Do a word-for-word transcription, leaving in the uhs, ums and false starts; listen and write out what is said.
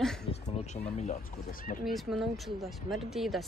Mi smo naučili na Miljacku da smrdi. Mi smo naučili da smrdi, da.